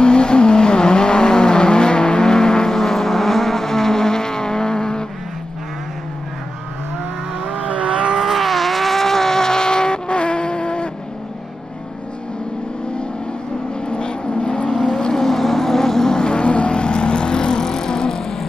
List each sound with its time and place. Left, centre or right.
0.0 s vehicle: left
7.4 s vehicle: right
8.1 s vehicle: centre; by 10.9 s left
13.7 s vehicle: left
15.0 s vehicle: centre